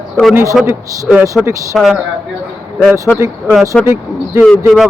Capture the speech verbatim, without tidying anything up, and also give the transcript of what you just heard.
তো উনি সঠিক সঠিক সঠিক সঠিক যে যেভাবে।